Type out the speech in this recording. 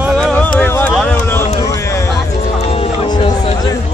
Ale ląduje.